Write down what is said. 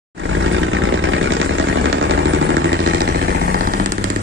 (no speech)